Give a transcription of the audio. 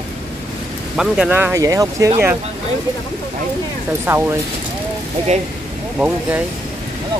Bấm cho nó dễ hút xíu nha. Sâu sâu đi. Mấy ký? 4 ký.